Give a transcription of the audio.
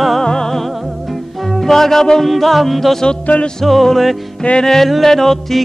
Vagabondando sotto il sole e nelle notti.